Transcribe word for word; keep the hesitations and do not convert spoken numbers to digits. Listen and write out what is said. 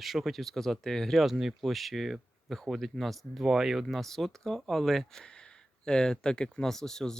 Що хотів сказати, грязної площі виходить у нас два і одна сотка, але е, так як в нас ось.